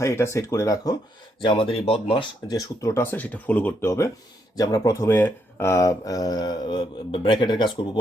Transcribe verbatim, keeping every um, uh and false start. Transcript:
এটা সেট করে রাখো যে আমাদের এই বদমাস যে সূত্রটা আছে সেটা ফলো করতে হবে, যে আমরা প্রথমে ব্র্যাকেটের কাজ করবো।